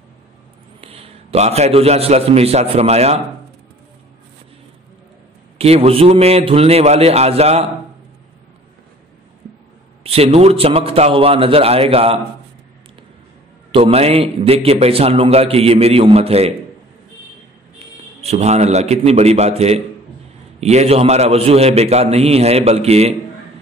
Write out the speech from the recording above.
तो आका दो जहां सल्लल्लाहु अलैहि वसल्लम ने इरशाद फरमाया कि वज़ू में धुलने वाले आज़ा से नूर चमकता हुआ नजर आएगा तो मैं देख के पहचान लूंगा कि ये मेरी उम्मत है। सुभान अल्लाह, कितनी बड़ी बात है। ये जो हमारा वज़ू है बेकार नहीं है, बल्कि।